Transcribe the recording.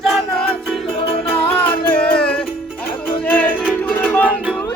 জানা ছিল না রে, এত যে নিঠুর বন্ধু।